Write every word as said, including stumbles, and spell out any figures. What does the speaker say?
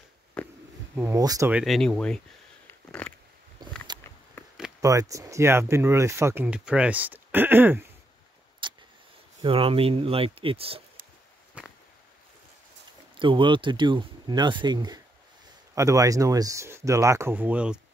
Most of it anyway. But yeah, I've been really fucking depressed. You know what I mean? Like, it's the will to do nothing, otherwise known as the lack of will.